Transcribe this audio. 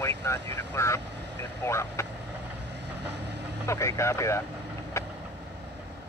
Waiting on you to clear up in 4 out. Okay, copy that.